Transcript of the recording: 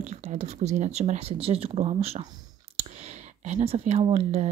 كيف العادة في الكوزينة تشم ريحه الدجاج تقولوها مشرة. هنا صافي هو.